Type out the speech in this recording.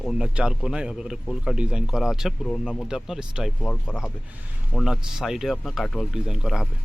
ওড়নার চার কোনায় এভাবে করে কলকা ডিজাইন করা আছে। পুরো ওড়নার মধ্যে আপনার স্ট্রাইপ ওয়ার্ক করা হবে। ওড়নার সাইডে আপনার কাটওয়ার্ক ডিজাইন করা হবে।